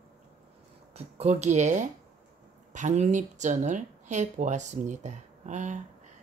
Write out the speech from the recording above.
거기에 박립전을 해 보았습니다.